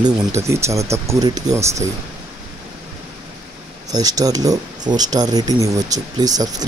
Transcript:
ఉంటుంది, చాలా తక్కువ రేటుకే వస్తాయి. 5 స్టార్లో 4 స్టార్ రేటింగ్ ఇవ్వచ్చు. Please subscribe.